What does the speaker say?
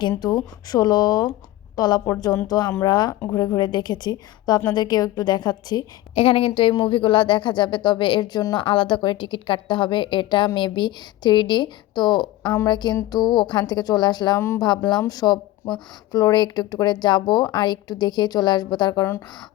কিন্তু 16 তলা পর্যন্ত আমরা ঘুরে ঘুরে দেখেছি। তো আপনাদেরকেও একটু দেখাচ্ছি। এখানে কিন্তু এই মুভিগুলো দেখা যাবে, তবে এর জন্য আলাদা করে টিকিট কাটতে হবে। এটা মেবি 3D। তো আমরা কিন্তু ওখান থেকে চলে আসলাম, ভাবলাম সব ফ্লোরে একটু একটু করে যাব আর একটু দেখে চলে আসবো, তার কারণ।